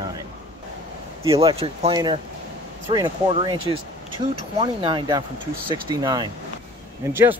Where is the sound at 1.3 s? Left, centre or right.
Centre.